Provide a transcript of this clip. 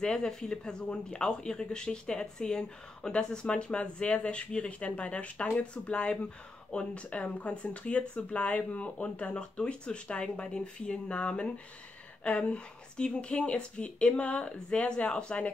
Sehr, sehr viele Personen, die auch ihre Geschichte erzählen, und das ist manchmal sehr, sehr schwierig, denn bei der Stange zu bleiben und konzentriert zu bleiben und da noch durchzusteigen bei den vielen Namen. Stephen King ist wie immer sehr, sehr auf seine